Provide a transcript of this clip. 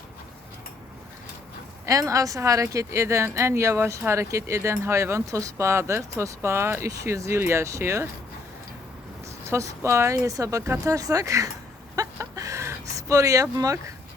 En az hareket eden, en yavaş hareket eden hayvan tosbağadır. Tosbağa 300 yıl yaşıyor. Tosbağayı hesaba katarsak spor yapmak.